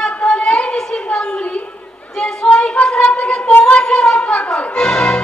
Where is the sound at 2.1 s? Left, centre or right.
Centre.